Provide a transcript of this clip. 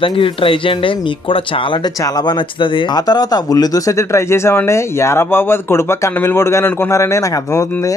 ఇది ట్రై చేయండి, మీకు కూడా చాలా అంటే చాలా బాగా నచ్చుతుంది. ఆ తర్వాత ఉల్లి దోశ అయితే ట్రై చేసామండి. ఏరా బాబు అది కొడుపక్క కండమిల్లి బొడుగు అని అనుకుంటున్నారని నాకు అర్థమవుతుంది.